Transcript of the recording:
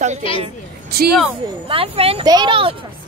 Something. Jesus. No, my friend. They don't.